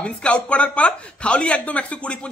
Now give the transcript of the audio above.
কামিন্সকে out করার পালা, তাহলেই একদম 120-25।